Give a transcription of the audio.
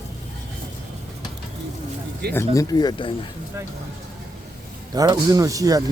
မြင်တွေ့တဲ့အတိုင်းပဲ။ ဒါတော့ ဦးဇင်းတို့ရှေ့က